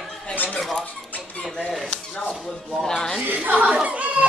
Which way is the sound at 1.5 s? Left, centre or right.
Left.